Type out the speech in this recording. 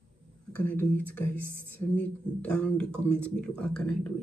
How can I do it, guys? Tell me down the comments below. How can I do it?